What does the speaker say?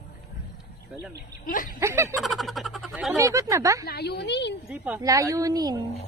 Alam. Umikot na ba? Layunin. Hindi pa. Layunin.